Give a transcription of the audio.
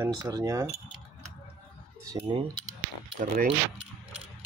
Sensornya di sini kering.